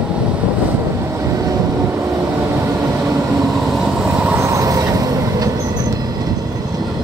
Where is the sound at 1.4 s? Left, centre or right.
Right.